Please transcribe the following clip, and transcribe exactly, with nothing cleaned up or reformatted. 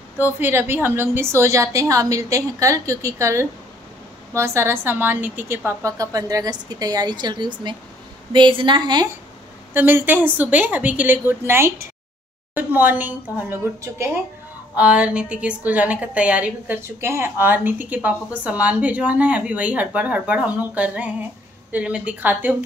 तो फिर अभी हम लोग भी सो जाते हैं और मिलते हैं कल, क्योंकि कल बहुत सारा सामान नीति के पापा का पंद्रह अगस्त की तैयारी चल रही है, उसमें भेजना है। तो मिलते हैं सुबह, अभी के लिए good night, good morning. तो हम लोग उठ चुके हैं और नीति के स्कूल जाने का तैयारी भी कर चुके हैं और नीति के पापा को सामान भेजवाना है, अभी वही हड़बड़ हड़बड़ हम लोग कर रहे हैं। चलिए मैं दिखाती हूँ।